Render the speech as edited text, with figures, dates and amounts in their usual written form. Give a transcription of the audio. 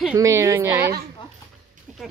Mê là ngày.